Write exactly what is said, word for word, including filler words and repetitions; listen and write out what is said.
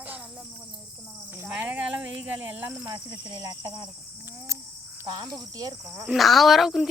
மழை காலம் வெயில் காலம் எல்லாம் இந்த ஆஸ்பத்திரியில் அட்டை தான் இருக்கும். பாம்பு குட்டியே இருக்கும். நான் வர குந்தி.